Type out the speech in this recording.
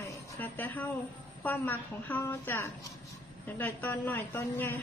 แล้วแต่เฮาความมักของเฮาจ้ะ อยากได้ตอนน้อยตอนใหญ่